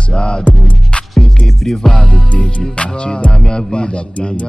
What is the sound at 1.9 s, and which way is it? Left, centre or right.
Speech, left.